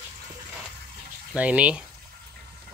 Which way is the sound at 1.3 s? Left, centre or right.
Centre.